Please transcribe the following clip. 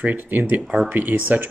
In the RPE, such